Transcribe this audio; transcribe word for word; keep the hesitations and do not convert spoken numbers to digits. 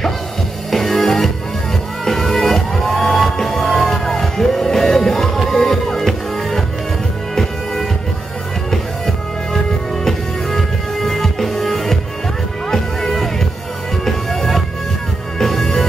(no speech)